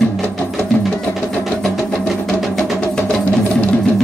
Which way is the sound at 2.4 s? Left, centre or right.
Centre.